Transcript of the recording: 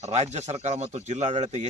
ರಾಜ್ಯ ಸರ್ಕಾರ ಮತ್ತು ಜಿಲ್ಲಾಡಳಿತ.